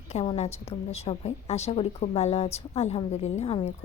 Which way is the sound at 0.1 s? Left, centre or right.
Left.